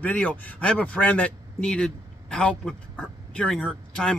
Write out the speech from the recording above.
Video. I have a friend that needed help with her during her time.